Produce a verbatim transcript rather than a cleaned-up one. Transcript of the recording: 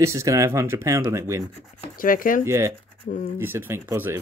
This is going to have a hundred pound on it win. Do you reckon? Yeah. Mm. You said think positive.